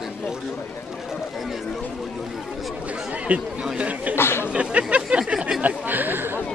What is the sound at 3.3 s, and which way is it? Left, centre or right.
Speech, right.